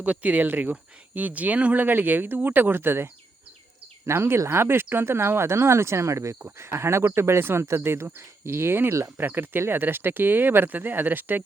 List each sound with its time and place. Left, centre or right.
0.0 s speech: right
4.0 s speech: right
6.4 s speech: right
7.0 s speech: right
8.9 s speech: right
9.1 s speech: right